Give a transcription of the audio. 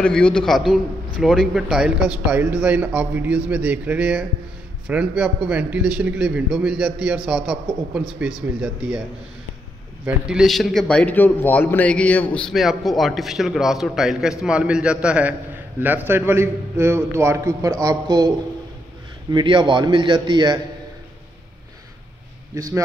Review दिखा दूँ, flooring पे टाइल का स्टाइल डिज़ाइन आप वीडियोस में देख रहे हैं। फ्रंट पे आपको वेंटिलेशन के लिए विंडो मिल जाती है और साथ आपको ओपन स्पेस मिल जाती है। वेंटिलेशन के बाहर जो वॉल बनाई गई है उसमें आपको आर्टिफिशियल ग्रास और टाइल का इस्तेमाल मिल जाता है। लेफ़्ट साइड वाली दीवार के ऊपर आपको मीडिया वॉल मिल जाती है जिसमें।